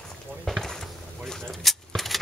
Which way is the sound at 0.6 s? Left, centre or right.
Centre.